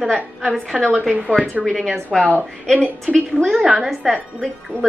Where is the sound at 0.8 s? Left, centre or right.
Centre.